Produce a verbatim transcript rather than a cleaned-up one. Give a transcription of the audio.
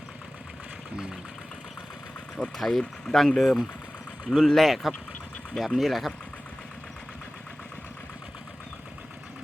อืม รถไถดั้งเดิม รุ่นแรกครับ แบบนี้แหละครับ